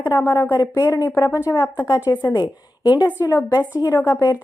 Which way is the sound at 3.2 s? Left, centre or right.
Left.